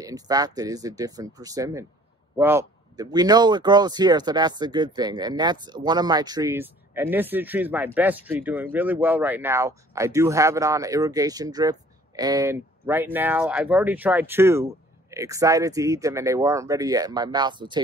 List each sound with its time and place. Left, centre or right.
0.0 s speech: centre